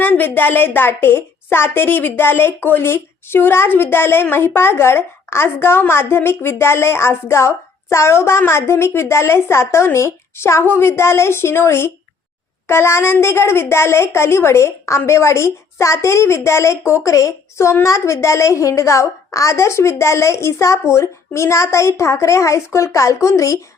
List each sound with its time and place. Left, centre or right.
0.0 s a woman's voice: left